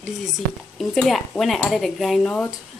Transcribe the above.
This is it. Immediately when I added the groundnut,